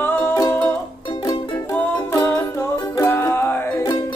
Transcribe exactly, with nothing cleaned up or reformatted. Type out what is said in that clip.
No woman, no cry.